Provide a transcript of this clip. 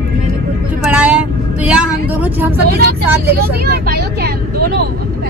जो पढ़ाया है। तो यहाँ हम दोनों, हम सब चीजें एक साथ लेके चलते हैं। बायोकेम दोनों।